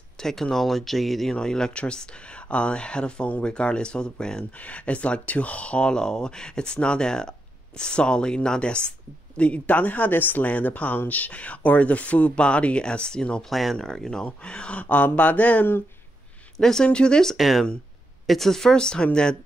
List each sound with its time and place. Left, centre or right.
0.2 s speech: centre
1.3 s speech: centre
4.6 s speech: left
13.5 s speech: centre
13.7 s speech: centre; by 15.6 s left
16.5 s speech: centre
17.4 s speech: centre